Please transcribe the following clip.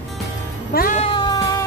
Bye!